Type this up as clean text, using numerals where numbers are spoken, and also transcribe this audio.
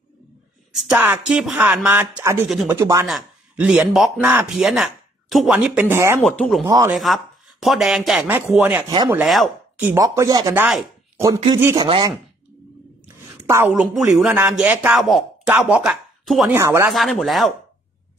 จากที่ผ่านมาอดีตจนถึงปัจจุบันน่ะเหรียญบล็อกหน้าเพี้ยนน่ะทุกวันนี้เป็นแท้หมดทุกหลวงพ่อเลยครับพ่อแดงแจกแม่ครัวเนี่ยแท้หมดแล้วกี่บล็อกก็แยกกันได้คนคือที่แข็งแรง เต่าหลวงปู่หลิวนะน้ำแย้9บล็อก9บล็อกอ่ะทุกวันนี้หาวาระชาติได้หมดแล้ว